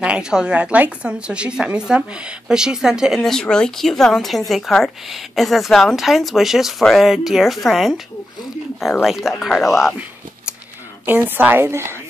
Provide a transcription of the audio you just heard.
I told her I'd like some, so she sent me some. But she sent it in this really cute Valentine's Day card. It says, Valentine's Wishes for a Dear Friend. I like that card a lot. Inside